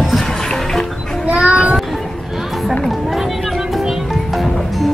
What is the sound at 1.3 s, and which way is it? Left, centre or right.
Child singing, right.